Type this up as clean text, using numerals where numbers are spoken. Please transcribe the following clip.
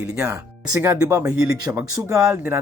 Niya. Kasi nga 'di ba mahilig siya magsugal,